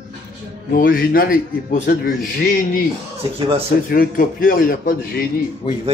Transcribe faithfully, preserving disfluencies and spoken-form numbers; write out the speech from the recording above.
L'original, il possède le génie. C'est qui va se... C'est le copieur, il n'a pas de génie. Oui, il va.